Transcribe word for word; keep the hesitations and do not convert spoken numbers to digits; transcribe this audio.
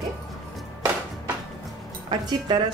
अच्छी तरह।